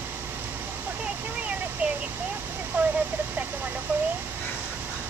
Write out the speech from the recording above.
Okay, I can't really understand you. Can you please go ahead to the second window for me?